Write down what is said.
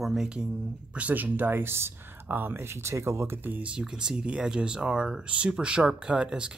For making precision dice. If you take a look at these, you can see the edges are super sharp cut as